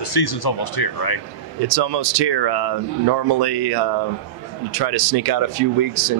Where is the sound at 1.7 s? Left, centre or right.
Right.